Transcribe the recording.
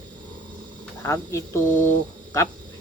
ผักอีตู่กับ